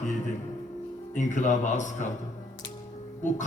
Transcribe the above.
Yiğidim, inkılaba az kaldı. Bu.